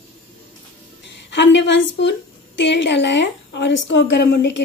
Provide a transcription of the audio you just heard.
हमने 1 स्पून तेल डाला है और इसको गर्म होने के